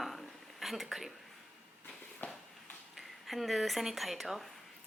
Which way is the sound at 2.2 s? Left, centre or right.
Left.